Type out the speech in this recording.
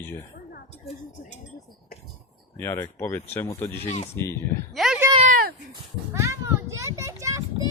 Idzie. Jarek, powiedz, czemu to dzisiaj nic nie idzie? Nie wiem! Mamo, gdzie te ciasty?